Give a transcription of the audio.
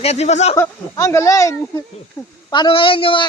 Kaya si Baso, ang galing! Paano ngayon yung mga